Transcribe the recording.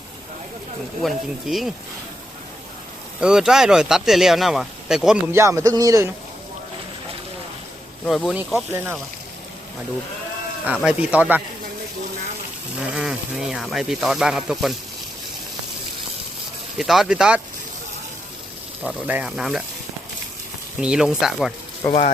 มันอ้วนจริงๆ เออใช่รอยตัดเสร็จแล้วนะวะแต่ก้นผมยาวมาถึงนี้เลยนะ รอยโบนี่ครบเลยนะวะ มาดู อาบไอปีตอดบ้าง นี่อาบไอปีตอดบ้างครับทุกคน ปีตอดปีตอด ตอดได้อาบน้ำแล้ว หนีลงสระก่อน เพราะว่า